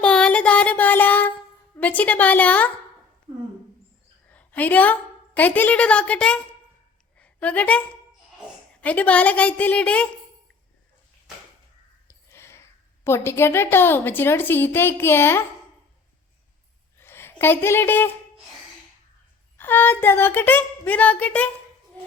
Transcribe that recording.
മാല താരമാല, ഉമ്മച്ചിന്റെ മാല. അതിനോ കൈത്തിലിട്, നോക്കട്ടെ നോക്കട്ടെ, അതിന്റെ മാല കൈത്തിലിട്. പൊട്ടിക്കണ്ട കേട്ടോ, ഉമ്മച്ചിനോട് ചീത്തയക്കേ. കൈത്തിലിട്. ആ, എന്താ നോക്കട്ടെ, നീ നോക്കട്ടെ.